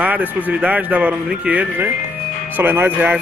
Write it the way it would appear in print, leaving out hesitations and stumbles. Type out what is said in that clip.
Exclusividade da Varanda Brinquedos, né? Solenoides reais.